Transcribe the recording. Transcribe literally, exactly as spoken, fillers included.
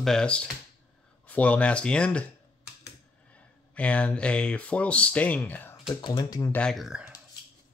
Best. Foil Nasty End. And a foil Sting, the Glinting Dagger.